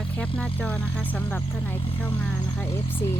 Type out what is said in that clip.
แคปหน้าจอนะคะสำหรับท่านไหนที่เข้ามานะคะ FC